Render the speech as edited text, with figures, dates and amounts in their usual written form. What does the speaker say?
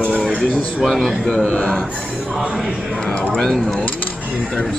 So this is one of the well-known in terms